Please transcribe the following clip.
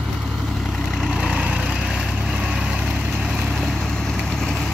(no speech)